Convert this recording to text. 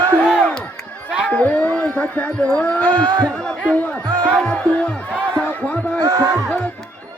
ตัว โอ้ยแฟนๆเอ้ยขวาลำตัวซ้ายลำตัวศอกขวาไปขวาขึ้น